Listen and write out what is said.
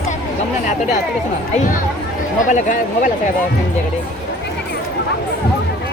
गमना नाही आता आता कसं ना आई मोबाईल, मोबाईल असा काय बाबा तुमच्याकडे?